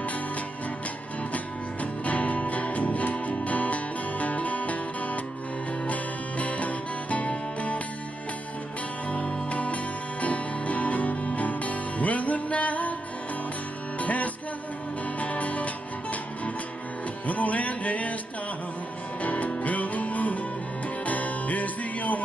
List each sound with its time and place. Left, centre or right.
1.3 s music: left
9.1 s music: left
13.9 s music: left
19.2 s music: left